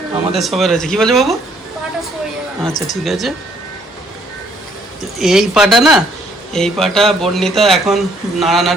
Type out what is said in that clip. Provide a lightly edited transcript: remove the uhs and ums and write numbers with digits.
আমাদের সবার আছে। কি বলছো বাবু? আচ্ছা ঠিক আছে। তো এই পাটা না, এই পাটা বর্ণিতা এখন নাড়ানাড়ি।